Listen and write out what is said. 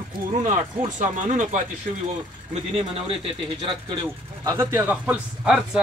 کورونه، ټول سامانونه پاتې شوي وو، مدینې منورې ته یې هجرت کړی و. هغه ته هغه خپل هر څه.